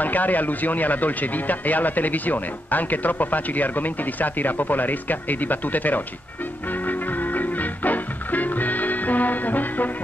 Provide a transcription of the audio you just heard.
Mancare allusioni alla dolce vita e alla televisione, anche troppo facili argomenti di satira popolaresca e di battute feroci.